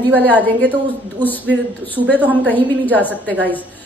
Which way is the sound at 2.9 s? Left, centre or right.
Centre.